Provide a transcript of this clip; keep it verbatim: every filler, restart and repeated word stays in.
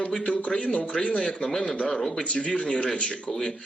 Робити Україна? Україна, як на мене, да, робить вірні речі, коли.